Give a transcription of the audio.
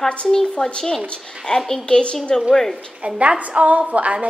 Partnering for change and engaging the world. And that's all for.